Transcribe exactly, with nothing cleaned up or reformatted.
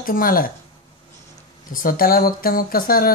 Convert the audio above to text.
तुम्हाला. तो स्वतःला बघतो मग कसा.